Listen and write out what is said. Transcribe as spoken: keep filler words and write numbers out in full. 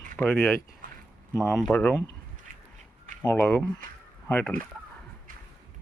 പകുതിയായി. മാമ്പഴവും മുളകും ആയിട്ടുണ്ട്.